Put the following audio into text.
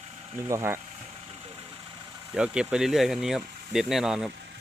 1 ต่อ 5เดี๋ยวเก็บไปเรื่อยๆคันนี้ครับ เด็ดแน่นอนครับ